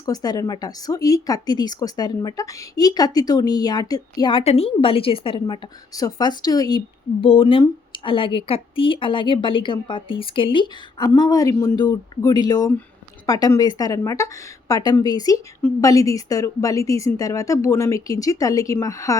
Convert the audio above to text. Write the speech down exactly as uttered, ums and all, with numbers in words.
తీసుకొస్తారనమాట. So ఈ కత్తి తీసుకొస్తారనమాట. ఈ కత్తితోని యాట యాటని బలి చేస్తారనమాట. సో ఫస్ట్ ఈ బోనం, అలాగే కత్తి, అలాగే బలిగంప తీసుకెళ్ళి అమ్మవారి ముందు గుడిలో పటం వేస్తారనమాట. పటం వేసి బలి తీస్తారు. బలి తీసిన తర్వాత బోనం ఎక్కించి తల్లికి మహా.